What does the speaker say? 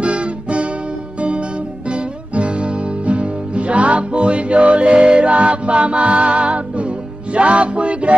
Já fui violeiro afamado, já fui grande.